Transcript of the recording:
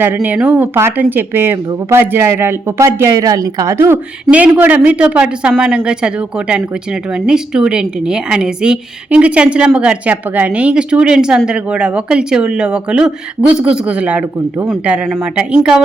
నేను పాఠం చెప్పే ఉపాధ్యాయురాలిని కాదు, నేను కూడా మీతో పాటు సమానంగా చదువుకోవటానికి వచ్చినటువంటి స్టూడెంట్ని అనేసి ఇంక చంచలమ్మ గారు చెప్పగానే ఇంక స్టూడెంట్స్ అందరూ కూడా ఒకరి చెవుల్లో ఒకరు గుసగుసగుసలాడుకుంటూ ఉంటారనమాట. ఇంకా.